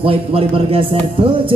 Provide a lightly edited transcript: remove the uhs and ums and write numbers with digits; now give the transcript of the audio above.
Poin kembali bergeser 7.